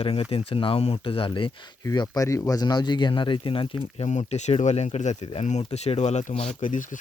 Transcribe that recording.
कारण का त्यांचं नाव मोठं झालं आहे. ही व्यापारी वजनाव जे घेणार आहे ती ना, ती ह्या मोठ्या शेडवाल्यांकडे जाते आणि मोठं शेडवाला तुम्हाला कधीच.